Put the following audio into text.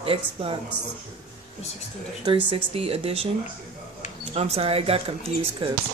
Xbox 360 edition. I'm sorry, I got confused because